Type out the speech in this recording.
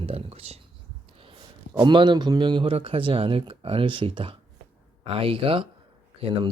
거지. 엄마는 분명히 허락하지 않을 수 있다. 아이가 그의.